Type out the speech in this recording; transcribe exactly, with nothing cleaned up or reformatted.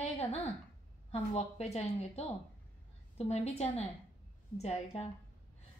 जाएगा ना, हम वॉक पे जाएंगे तो तुम्हें भी जाना है, जाएगा।